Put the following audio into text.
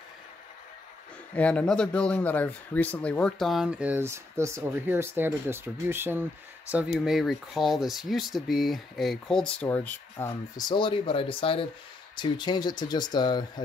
And another building that I've recently worked on is this over here, Standard Distribution. Some of you may recall this used to be a cold storage facility, but I decided to change it to just a